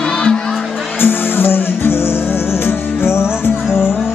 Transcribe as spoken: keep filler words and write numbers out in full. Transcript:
ไม่เคยร้องขอ